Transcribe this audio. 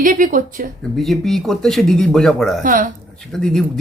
BJP করছে। BJP করতে সে দিদি বোঝাপড়া আছে। হ্যাঁ। সেটা দিদি।